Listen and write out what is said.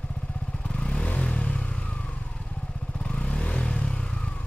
(no speech)